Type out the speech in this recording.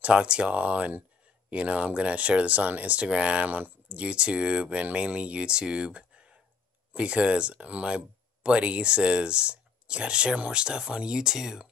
talk to y'all, and, you know, I'm gonna share this on Instagram, on YouTube, and mainly YouTube, because my buddy says, you gotta share more stuff on YouTube.